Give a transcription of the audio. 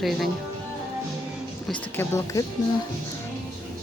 Гривень. Ось таке блакитне.